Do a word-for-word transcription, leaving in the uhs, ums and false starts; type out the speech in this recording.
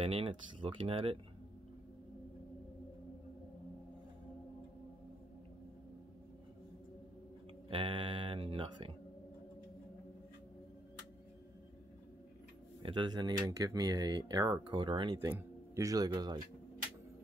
It's looking at it. And nothing. It doesn't even give me a error code or anything. Usually it goes like.